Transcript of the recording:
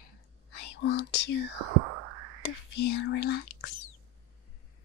I want you to feel relaxed.